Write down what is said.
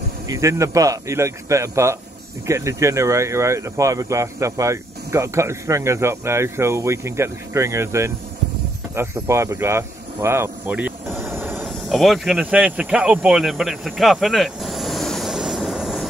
He's in the butt. He likes better butt. He's getting the generator out, the fiberglass stuff out. Got to cut the stringers up now so we can get the stringers in. That's the fiberglass. Wow, what do you... I was going to say it's a kettle boiling, but it's a cup, isn't it?